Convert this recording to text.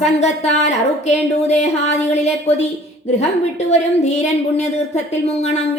അസംഗത്താൽ അറുക്കേണ്ടു ദേഹാദികളിലെ കൊതി. ഗൃഹം വിട്ടുവരും ധീരൻ പുണ്യതീർത്ഥത്തിൽ മുങ്ങണം.